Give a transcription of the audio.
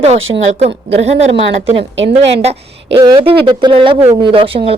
ദോഷങ്ങൾക്കും ഗൃഹനിർമ്മാണത്തിനും എന്നുവേണ്ട ഏത് വിധത്തിലുള്ള ഭൂമി ദോഷങ്ങൾക്കും.